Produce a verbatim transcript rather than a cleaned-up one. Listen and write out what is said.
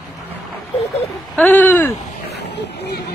Ừ.